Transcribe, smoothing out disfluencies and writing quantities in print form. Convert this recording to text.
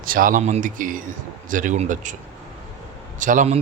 చాలామందికి జరిగి ఉండొచ్చు. చాలామంది.